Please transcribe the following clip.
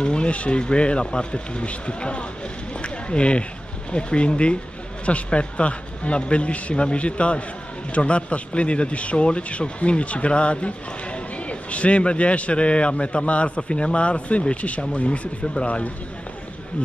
Segue la parte turistica e quindi ci aspetta una bellissima visita, giornata splendida di sole, ci sono 15 gradi, sembra di essere a metà marzo, fine marzo, invece siamo all'inizio di febbraio. Il